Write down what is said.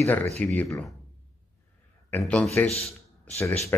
Recibirlo. Entonces se despertó.